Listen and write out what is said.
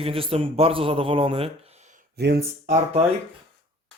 Więc jestem bardzo zadowolony. Więc R-Type.